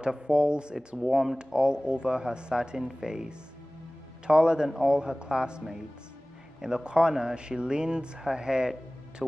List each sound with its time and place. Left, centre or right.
0.0 s speech: right